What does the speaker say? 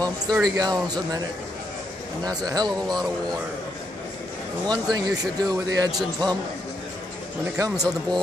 Pump 30 gallons a minute, and that's a hell of a lot of water. The one thing you should do with the Edsyn pump, when it comes on the ball